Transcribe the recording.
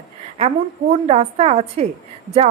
এমন কোন রাস্তা আছে যা